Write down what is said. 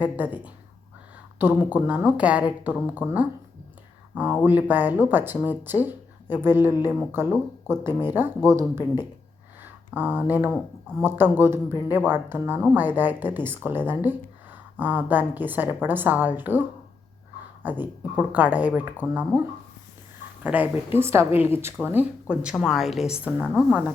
పెద్దది తురుముకున్నాను, క్యారెట్ తురుముకున్న, ఉల్లిపాయలు, పచ్చిమిర్చి, వెల్లుల్లి ముక్కలు, కొత్తిమీర, గోధుమ పిండి. నేను మొత్తం గోధుమ పిండి వాడుతున్నాను, మైదా అయితే తీసుకోలేదండి. దానికి సరిపడా సాల్ట్ అది. ఇప్పుడు కడాయి పెట్టుకున్నాము. కడాయి పెట్టి స్టవ్ వెలిగించుకొని కొంచెం ఆయిల్ వేస్తున్నాను.